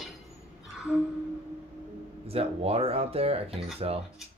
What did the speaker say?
Is that water out there? I can't even tell.